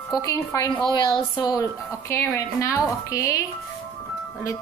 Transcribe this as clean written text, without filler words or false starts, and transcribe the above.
Cooking frying oil. So okay, right now, okay.